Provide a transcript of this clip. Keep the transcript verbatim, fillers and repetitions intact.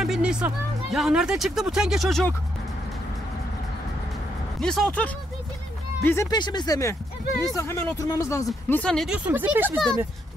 Bin Nisa. Ya nereden çıktı bu tenge çocuk? Nisa otur. Bizim peşimizde mi? Evet. Nisa hemen oturmamız lazım. Nisa ne diyorsun, bizim peşimizde mi?